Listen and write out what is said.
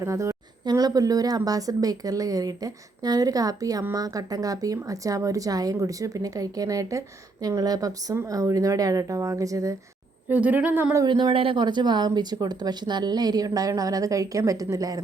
അതുകൊണ്ട് ഞങ്ങൾ പുല്ലൂർ അംബാസഡർ ബേക്കറിൽ കയറിയിട്ട് ഞാനൊരു കാപ്പി, അമ്മ കട്ടൻ കാപ്പിയും അച്ചാമ്മ ഒരു ചായയും കുടിച്ചു. പിന്നെ കഴിക്കാനായിട്ട് ഞങ്ങൾ പപ്സും ഉഴുന്നുവടയാണ് കേട്ടോ വാങ്ങിച്ചത്. രുദ്രനും നമ്മൾ ഉഴുന്നുവടയിലെ കുറച്ച് ഭാഗം പിച്ച് കൊടുത്തു. പക്ഷെ നല്ല എരി ഉണ്ടായതുകൊണ്ട് അവനത് കഴിക്കാൻ പറ്റുന്നില്ലായിരുന്നു.